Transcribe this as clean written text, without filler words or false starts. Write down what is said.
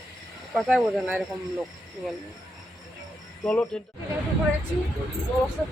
কথাই বোঝে না এরকম লোক, কি বলবো। চলো ট্রেনটা। করেছি অবস্থা।